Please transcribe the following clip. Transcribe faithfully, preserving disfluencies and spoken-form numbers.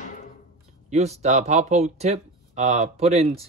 Use the power pole tip, uh, put in.